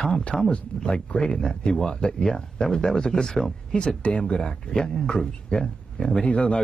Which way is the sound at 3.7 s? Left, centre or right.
Left.